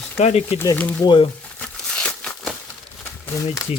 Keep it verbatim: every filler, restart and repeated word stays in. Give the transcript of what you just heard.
Старики для геймбою. І не тільки.